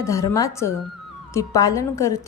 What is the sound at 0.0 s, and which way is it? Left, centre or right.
A woman's voice, centre.